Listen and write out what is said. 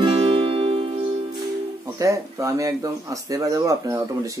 ওকে, তো আমি একদম আস্তে বাজাবো, আপনারা অটোমেটিক।